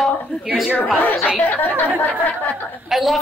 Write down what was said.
Here's your apology. I love